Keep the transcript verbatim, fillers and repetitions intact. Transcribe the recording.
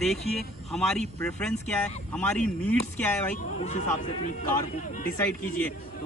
देखिए हमारी प्रेफरेंस क्या है, हमारी नीड्स क्या है भाई, उस हिसाब से अपनी कार को डिसाइड कीजिए। तो।